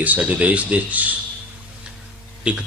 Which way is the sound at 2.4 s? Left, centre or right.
Centre.